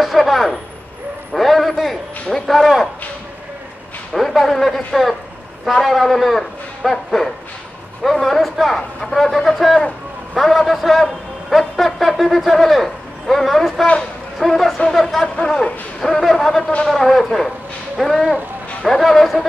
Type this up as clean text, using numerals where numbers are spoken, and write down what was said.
আদর্শবান ন্যায়নীতি নির্ধারক নির্বাহী ম্যাজিস্ট্রেট সারোয়ার আলমের পক্ষে। এই মানুষটা আপনারা দেখেছেন, বাংলাদেশের প্রত্যেকটা টিভি চ্যানেলে এই মানুষটার সুন্দর সুন্দর কাজগুলো সুন্দরভাবে তুলে ধরা হয়েছে। তিনি ভেজাল ওষুধ।